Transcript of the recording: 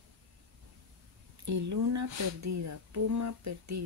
Y luna perdida, puma perdida.